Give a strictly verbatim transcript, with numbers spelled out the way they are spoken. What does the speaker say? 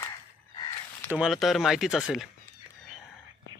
तुम्हाला तर माहितीच असेल.